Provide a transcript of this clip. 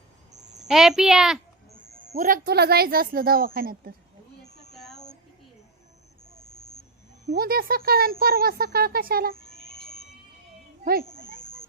ए पिया, उरक, तुला जायचं असलं दवाखान्यात तर. उद्या सकाळ आणि परवा सकाळ कशाला? होय.